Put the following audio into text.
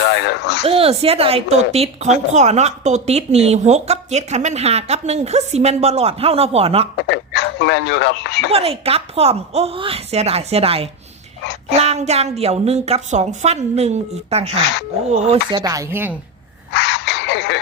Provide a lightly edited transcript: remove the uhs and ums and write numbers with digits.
ได้ครับ เออ เสียดายตัวติดของพ่อเนาะ ตัวติดนี่ 6 กับ 7 คันแม่น 5 กับ 1 คือสิแม่นบ่รอดเฮาเนาะพ่อเนาะ แม่นอยู่ครับ บ่ได้กลับพร้อม โอ้ย เสียดาย เสียดาย ล่างอย่างเดียว 1 กับ 2 ฟัน 1 อีกต่างหาก โอ้ย เสียดายแฮง